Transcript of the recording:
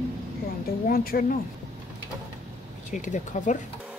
And the won't turn on. Check the cover.